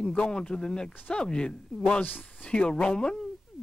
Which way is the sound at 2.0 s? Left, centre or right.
Left.